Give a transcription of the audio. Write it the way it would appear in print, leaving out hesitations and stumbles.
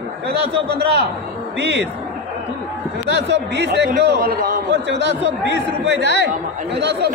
1415, 20, 1420 एक दो और 1420 रुपए जाए। 1400।